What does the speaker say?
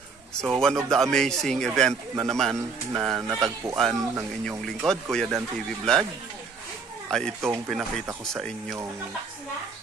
So one of the amazing event na naman na natagpuan ng inyong lingkod, Kuya Dan TV Vlog, ay itong pinakita ko sa inyong.